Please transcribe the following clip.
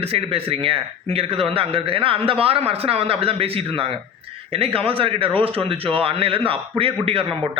Side பேசுகிறீங்க, இங்கே இருக்கிறது வந்து அங்கே இருக்குது. ஏன்னா அந்த வாரம் அர்ச்சனா வந்து அப்படி தான் பேசிகிட்டு இருந்தாங்க. என்னைக்கு கமல் சார் கிட்ட ரோஸ்ட் வந்துச்சோ அன்னையிலேருந்து அப்படியே குட்டிக்கரணம் போட்டாங்க.